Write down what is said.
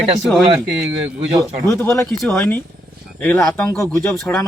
কিছু হয়নি, ভূত বলে কিছু হয়নি, এগুলো আতঙ্ক গুজব ছড়ানো।